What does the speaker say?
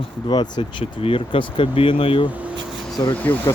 24 з кабіною, 40.